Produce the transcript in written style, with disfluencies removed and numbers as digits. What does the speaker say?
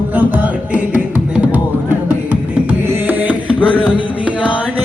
നാട്ടിലിന്ന് മോഹമേറിയേ. ഗുരുനിധിയാണ്.